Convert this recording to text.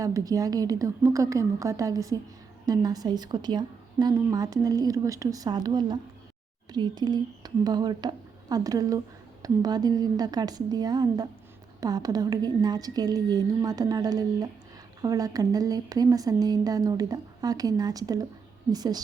ಬಿಗಿಯಾಗಿ ಹಿಡಿದು ಮುಖಕ್ಕೆ ಮುಖ ತಾಗಿಸಿ, ನನ್ನ ಸಹಿಸ್ಕೋತೀಯಾ? ನಾನು ಮಾತಿನಲ್ಲಿ ಇರುವಷ್ಟು ಸಾಧು ಅಲ್ಲ. ಪ್ರೀತೀಲಿ ತುಂಬ ಒರಟ. ಅದರಲ್ಲೂ ತುಂಬ ದಿನದಿಂದ ಕಾಡ್ಸಿದ್ದೀಯಾ ಅಂದ. ಪಾಪದ ಹುಡುಗಿ ನಾಚಿಕೆಯಲ್ಲಿ ಏನೂ ಮಾತನಾಡಲಿಲ್ಲ. ಅವಳ ಕಣ್ಣಲ್ಲೇ ಪ್ರೇಮ ಸನ್ನೆಯಿಂದ ನೋಡಿದ. ಆಕೆ ನಾಚಿದಳು. ಮಿಸೆಸ್.